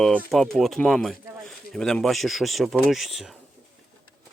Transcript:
Папу від мами. І будемо бачити, що з цього вийде.